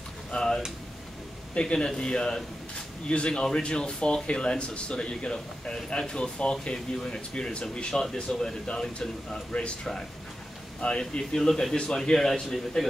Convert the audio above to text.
Taken at the using original 4K lenses so that you get an actual 4K viewing experience. And we shot this over at the Darlington racetrack. If you look at this one here, actually, if you take a